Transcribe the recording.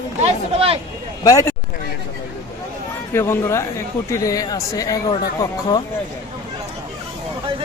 প্রিয় বন্ধুরা, এই কুটিরে আছে 11টা কক্ষ।